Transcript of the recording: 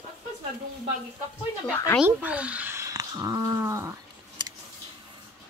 Agpas na dungbag ikapoy na ba Lime. Ah.